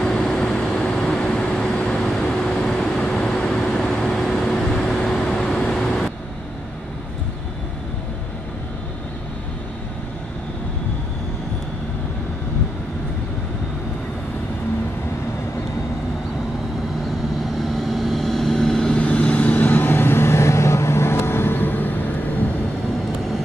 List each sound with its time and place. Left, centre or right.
0.0 s vehicle: centre
17.7 s vehicle: centre
18.9 s vehicle: left